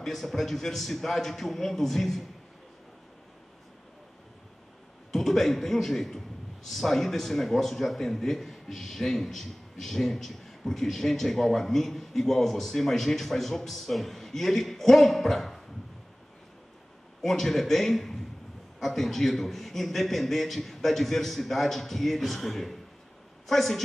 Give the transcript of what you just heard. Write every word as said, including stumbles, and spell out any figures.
Cabeça para a diversidade que o mundo vive. Tudo bem, tem um jeito. Sair desse negócio de atender gente, gente, porque gente é igual a mim, igual a você, mas gente faz opção. E ele compra onde ele é bem atendido, independente da diversidade que ele escolheu. Faz sentido?